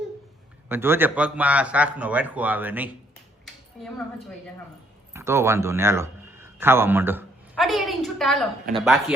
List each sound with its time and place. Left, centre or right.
0.7 s a man's voice: centre
3.4 s a sound: centre
5.1 s a man's voice: centre